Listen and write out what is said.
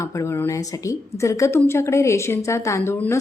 पापड बनवण्यासाठी जर का तुमच्याकडे रेशनचा तांदूळ.